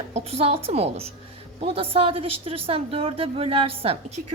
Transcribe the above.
36 mı olur? Bunu da sadeleştirirsem 4'e bölersem 2 kök